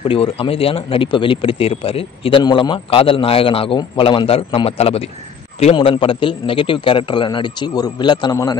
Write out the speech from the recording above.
இப்படி ஒரு அமைதியான நடிப்பை வெளிப்படுத்தி இருப்பார். இதன் மூலமாக காதல் நாயகனாகவும் வலம் வந்தார் நம்ம தளபதி. பிரியமுடன் படத்தில் நெகட்டிவ் கேரக்டரில் நடித்து ஒரு வில்லத்தனமான